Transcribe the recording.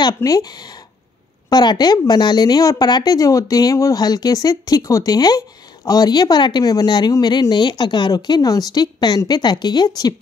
आपने पराठे बना लेने हैं। और पराठे जो होते हैं वो हल्के से थिक होते हैं। और ये पराठे मैं बना रही हूँ मेरे नए अगारों के non stick pan पे, ताकि ये चिपके।